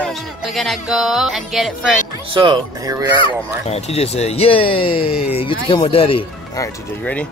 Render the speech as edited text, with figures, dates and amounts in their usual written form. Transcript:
We're going to go and get it first. So, here we are at Walmart. All right, TJ said, yay, you get to come with Daddy. All right, TJ, you ready?